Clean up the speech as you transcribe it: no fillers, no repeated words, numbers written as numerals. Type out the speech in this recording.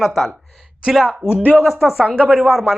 ചില ഉദ്യോഗസ്ഥ സംഘപരിവാർ.